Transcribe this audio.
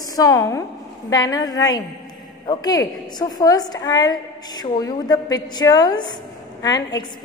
Song than a rhyme. Okay, so first I'll show you the pictures and explain.